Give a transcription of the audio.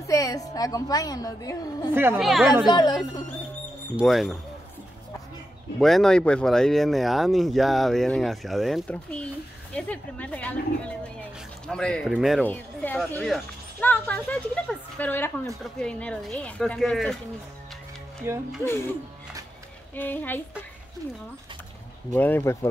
Entonces, acompáñenos, digo. Síganos, bueno, solos. Bueno. Bueno, y pues por ahí viene Ani, ya vienen hacia adentro. Sí, es el primer regalo que yo le doy a ella. No, hombre. Primero. Sí, o sea, sí. ¿Toda tu vida? No, cuando estaba chiquita, pues, pero era con el propio dinero de ella. Pues que yo. Ahí está mi mamá. Bueno, y pues por